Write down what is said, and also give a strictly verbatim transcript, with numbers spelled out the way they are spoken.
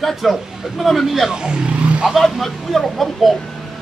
Ka kyerɛ wo, adwuma na meme yɛ no ho aba adwuma woyɛ no kɔm kɔn.